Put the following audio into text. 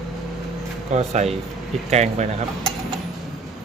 ก็ใส่พริกแกงไปนะครับ